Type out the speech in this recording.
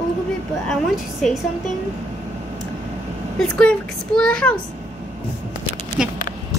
A little bit, but I want to say something. Let's go and explore the house.